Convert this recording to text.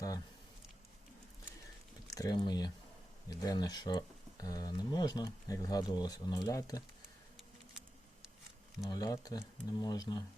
Підтримує. Єдине, що не можна, як згадувалось, оновляти. Оновляти не можна.